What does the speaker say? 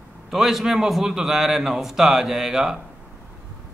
तो इसमें मफूल तो ज़ाहिर है नहुफ्ता आ जाएगा।